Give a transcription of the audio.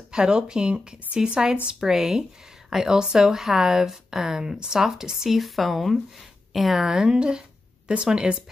Petal Pink Seaside Spray. I also have Soft Sea Foam, and this one is